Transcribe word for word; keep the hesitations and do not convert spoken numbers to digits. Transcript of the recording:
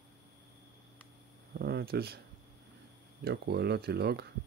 Hát ez gyakorlatilag.